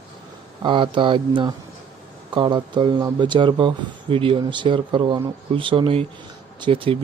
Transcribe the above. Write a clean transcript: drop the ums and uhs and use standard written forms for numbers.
આ હતા આજના કાળા તલના બજાર ભાવ. વિડીયોને શેર કરવાનું ભૂલશો નહીં, જેથી.